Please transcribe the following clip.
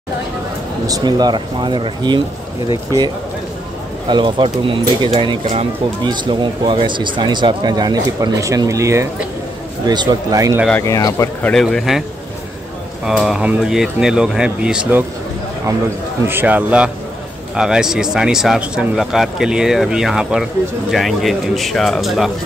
बिस्मिल्लाहिर्रहमानिर्रहीम। ये देखिए, अलवफ़ा टूर मुंबई के ज़ायरीन कराम को 20 लोगों को आगा सिस्तानी साहब के यहाँ जाने की परमिशन मिली है, जो इस वक्त लाइन लगा के यहाँ पर खड़े हुए हैं। हम लोग ये इतने लोग हैं, 20 लोग। हम लोग इंशाअल्लाह आगा सिस्तानी साहब से मुलाकात के लिए अभी यहाँ पर जाएंगे इंशाअल्लाह।